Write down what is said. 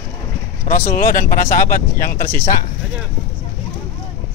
Rasulullah dan para sahabat yang tersisa.